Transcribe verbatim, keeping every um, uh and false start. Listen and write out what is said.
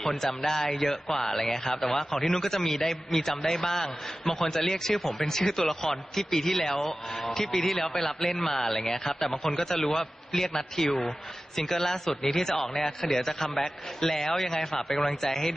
คนจำได้เยอะกว่าอะไรเงี้ยครับแต่ว่าของที่นู่นก็จะมีได้มีจำได้บ้างบางคนจะเรียกชื่อผมเป็นชื่อตัวละครที่ปีที่แล้วที่ปีที่แล้วไปรับเล่นมาอะไรเงี้ยครับแต่บางคนก็จะรู้ว่าเรียกนัททิวซิงเกิลล่าสุดนี้ที่จะออกเนี่ยเดี๋ยวจะ comeback แล้วยังไงฝากเป็นกำลังใจให้